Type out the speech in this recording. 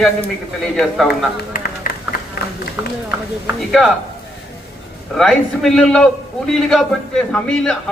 మీకు తెలియజేస్తా ఉన్నా. ఇక రైస్ మిల్లుల్లో కూలీలుగా పనిచేసే.